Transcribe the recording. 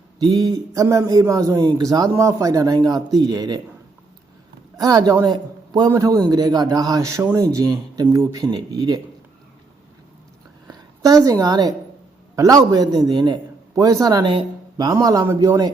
ဒီ MMA မှာဆိုရင်ကစားသမား fighter တိုင်းကသိတယ်တဲ့။အဲ့ဒါကြောင့်နဲ့ပွဲမထိုးခင်ကတည်းကဒါဟာရှုံးနေခြင်းတစ်မျိုးဖြစ်နေပြီတဲ့။တန်းစင်ကတဲ့ဘလောက်ပဲတင်တင်နဲ့ပွဲစတာနဲ့ဘာမှလာမပြောနဲ့။